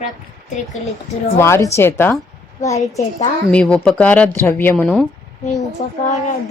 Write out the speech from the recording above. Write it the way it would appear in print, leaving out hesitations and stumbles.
పత్రికలిత్తురో వారి చేత వారి చేత మీ ఉపకార ద్రవ్యమును మీ ఉపకార.